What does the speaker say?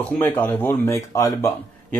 Բխում է կարևոր մեկ այլ բան։